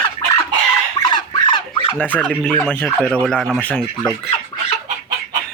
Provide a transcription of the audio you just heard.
Nasa limliman siya pero wala naman siyang itlog.